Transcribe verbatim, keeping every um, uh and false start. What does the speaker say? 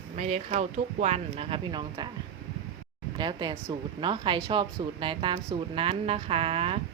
ไม่ได้เข้าทุกวันนะคะ พี่น้องจ๋า แล้วแต่สูตรเนาะใครชอบสูตรไหนตามสูตรนั้นนะคะ